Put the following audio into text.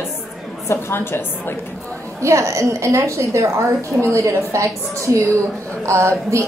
Subconscious, like. Yeah, and actually there are accumulated effects to the